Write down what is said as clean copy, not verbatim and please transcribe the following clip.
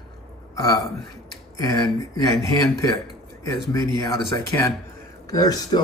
And handpick as many out as I can. There's still